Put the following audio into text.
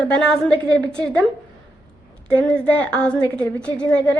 Ben ağzımdakileri bitirdim. Deniz de ağzındakileri bitirdiğine göre.